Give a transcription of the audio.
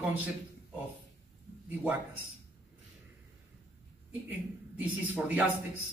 Concept of the Huacas. This is for the Aztecs.